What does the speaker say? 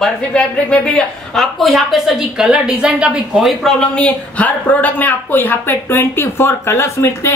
Barfi fabric में भी आपको यहाँ पे सर जी कलर डिजाइन का भी कोई प्रॉब्लम नहीं है। हर प्रोडक्ट में आपको यहाँ पे 24 कलर्स मिलते हैं।